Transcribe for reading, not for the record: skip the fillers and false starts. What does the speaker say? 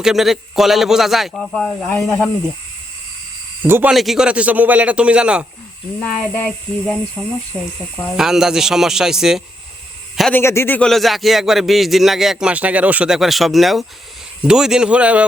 কেমনে রে কলাইলে বোঝা যায়? আয়না সামনে দিয়ে। গোপনে কি করে তুই মোবাইল, এটা তুমি জানো? না, এটা কি জানি সমস্যা হয়েছে কল। আন্দাজে সমস্যা হয়েছে। হ্যাঁ, দিনকে দিদি কইলো যে আকি একবারে 20 দিন আগে, এক মাস আগে ওষুধ একবারে সব নেও, 2 দিন পরে।